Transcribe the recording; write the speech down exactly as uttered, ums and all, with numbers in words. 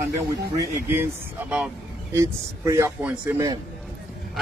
And then we pray against about eight prayer points. Amen.